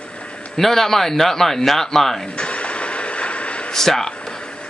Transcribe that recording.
No, not mine, not mine, not mine. Stop.